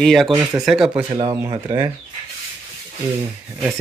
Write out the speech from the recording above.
Y ya cuando esté seca, pues se la vamos a traer. Y así.